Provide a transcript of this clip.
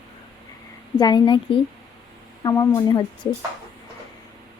জানি না কি, আমার মনে হচ্ছে।